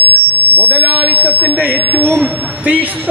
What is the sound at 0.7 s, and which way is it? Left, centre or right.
A man's voice, right.